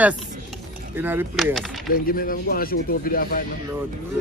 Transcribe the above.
Yes. In the place. Then give me them go and shoot up video fight now. Lord.